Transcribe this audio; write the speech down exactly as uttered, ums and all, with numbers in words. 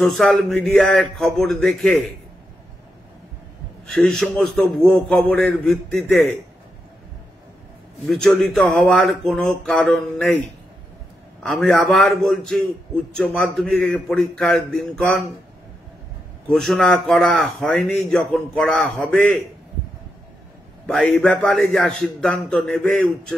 Social মিডিয়ায় খবর দেখে সেই সমস্ত ভুয়ো খবরের ভিত্তিতে বিচলিত হওয়ার কোনো কারণ নেই। আমি আবার বলছি, উচ্চ মাধ্যমিক পরীক্ষার দিনক্ষণ ঘোষণা করা হয়নি। যখন করা হবে বা এই ব্যাপারে যা সিদ্ধান্ত নেবে উচ্চ।